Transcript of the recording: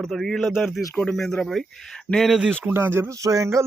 వీళ్ళ దగ్గర తీసుకోవడం ఏంద్రా భయ్, నేనే తీసుకుంటా అని చెప్పి స్వయంగా.